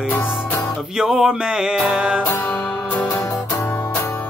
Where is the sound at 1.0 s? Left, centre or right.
Centre.